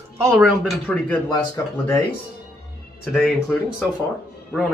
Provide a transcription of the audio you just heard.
All around, been a pretty good last couple of days. Today including so far. We're on